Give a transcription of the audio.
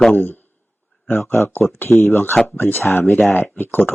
ล่อง แล้วก็กฎที่บังคับบัญชาไม่ได้ในกฎ